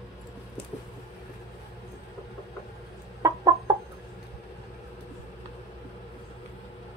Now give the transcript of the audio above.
(no speech)